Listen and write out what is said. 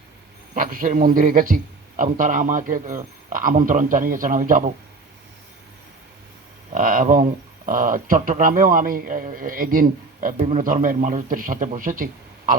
ঢাকেশ্বরী মন্দিরে গেছি এবং তারা আমাকে আমন্ত্রণ জানিয়েছেন, আমি যাব। এবং চট্টগ্রামেও আমি এদিন বিভিন্ন ধর্মের মানুষদের সাথে বসেছি।